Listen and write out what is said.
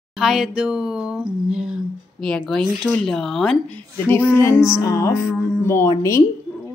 Hi Addu. We are going to learn the difference of morning.